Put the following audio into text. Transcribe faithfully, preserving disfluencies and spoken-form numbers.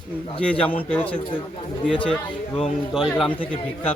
যে যেমন পেরেছে দিয়েছে এবং দশ গ্রাম থেকে ভিক্ষা।